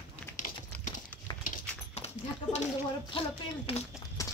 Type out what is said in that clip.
झाका पानी तुम्हारा फल पेलती।